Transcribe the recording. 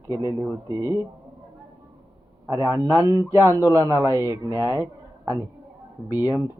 केलेली होती. अरे, अण्णांच्या आंदोलनाला एक न्याय आणि BM.